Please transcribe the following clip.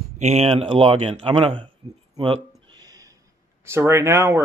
And log in. So right now